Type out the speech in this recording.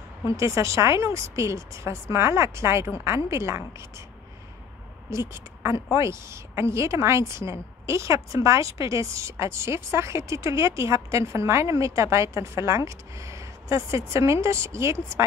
Und das Erscheinungsbild, was Malerkleidung anbelangt, liegt an euch, an jedem Einzelnen. Ich habe zum Beispiel das als Chefsache tituliert. Ich habe dann von meinen Mitarbeitern verlangt, dass sie zumindest jeden